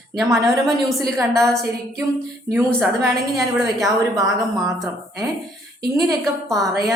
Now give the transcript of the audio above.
ഞാൻ മനോരമ ന്യൂസിൽ കണ്ട ശരിക്കും ന്യൂസ്, അത് വേണമെങ്കിൽ ഞാനിവിടെ വെക്കാം, ആ ഒരു ഭാഗം മാത്രം. ഇങ്ങനെയൊക്കെ പറയാൻ.